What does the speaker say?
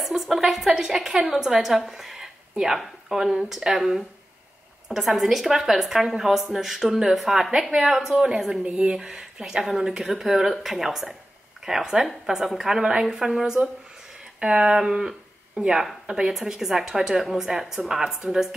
Das muss man rechtzeitig erkennen und so weiter. Ja, und das haben sie nicht gemacht, weil das Krankenhaus eine Stunde Fahrt weg wäre und so. Und er so, nee, vielleicht einfach nur eine Grippe oder kann ja auch sein. Kann ja auch sein, was auf dem Karneval eingefangen oder so. Ja, aber jetzt habe ich gesagt, heute muss er zum Arzt. Und das